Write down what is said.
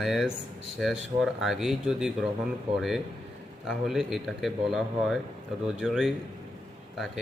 হায়েজ শেষ হওয়ার আগেই যদি গ্রহণ করে তাহলে এটাকে বলা হয় রুজঈ, তাকে।